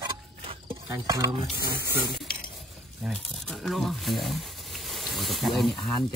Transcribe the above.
ចាញ់ភ្លើមភ្លើម នេះ ទៅពួកឯងអ្នកហាន។